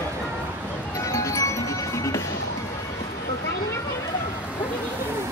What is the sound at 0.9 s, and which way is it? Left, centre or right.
Music, left.